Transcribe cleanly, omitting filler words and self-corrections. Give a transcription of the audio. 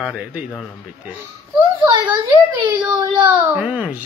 Reh daih dawn lawm Beihte. Sawi ka zir peih duh lo.